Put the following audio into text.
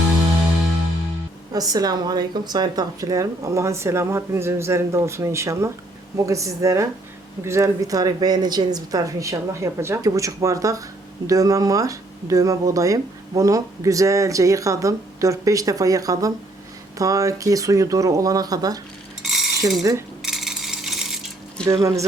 Esselamu Aleyküm sayın takipçilerim. Allah'ın selamı hepimizin üzerinde olsun inşallah. Bugün sizlere güzel bir tarif, beğeneceğiniz bir tarif inşallah yapacağım. 2,5 bardak dövmem var. Dövme buğdayım. Bunu güzelce yıkadım. 4-5 defa yıkadım. Ta ki suyu duru olana kadar. Şimdi dövmemizi